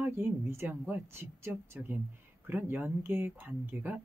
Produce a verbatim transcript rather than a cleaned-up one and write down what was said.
소화기인 위장과 직접적인 그런 연계 관계가.